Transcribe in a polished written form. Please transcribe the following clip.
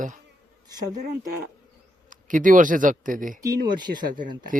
साधारणतः किती वर्ष जगते ते? 3 वर्षे साधारणतः.